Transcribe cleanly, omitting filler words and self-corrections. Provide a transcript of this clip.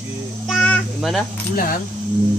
Gimana? Pulang.